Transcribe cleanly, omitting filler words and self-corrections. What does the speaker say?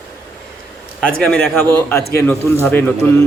আজকে আমি দেখাবো আজকে নতুনভাবে নতুন।